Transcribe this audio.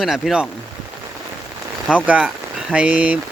น่ะพี่น้อง เฮากะให้